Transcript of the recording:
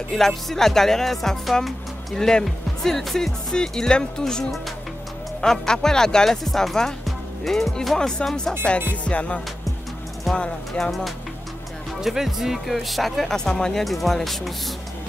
S'il a galéré sa femme, il l'aime. Si il aime toujours, après la galère, si ça va, oui, ils vont ensemble, ça existe, il y en a. Voilà, il y en a. Je veux dire que chacun a sa manière de voir les choses.